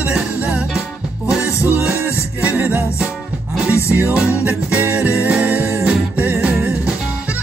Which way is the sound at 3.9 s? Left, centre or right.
Right.